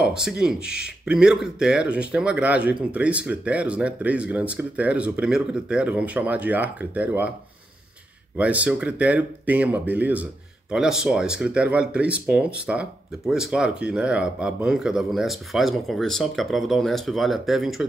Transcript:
Seguinte, primeiro critério, a gente tem uma grade aí com três critérios, né? Três grandes critérios. O primeiro critério, vamos chamar de A, critério A, vai ser o critério tema, beleza? Então, olha só, esse critério vale 3 pontos, tá? Depois, claro que, né, a banca da VUNESP faz uma conversão, porque a prova da Unesp vale até 28